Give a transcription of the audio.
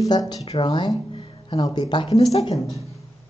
Leave that to dry and I'll be back in a second.